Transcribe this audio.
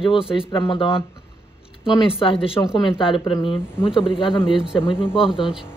De vocês para mandar uma mensagem, deixar um comentário para mim. Muito obrigada mesmo, isso é muito importante.